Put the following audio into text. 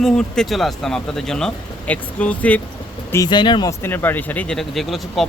মুহূর্তে চলে আসলাম আপনাদের জন্য এক্সক্লুসিভ ডিজাইনার মসলিনের পাড়ি শাড়ি, যেগুলো হচ্ছে।